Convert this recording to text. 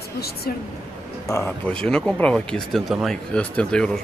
Depois de ser. Ah, pois, eu não comprava aqui a 70 Nike, a 70 euros.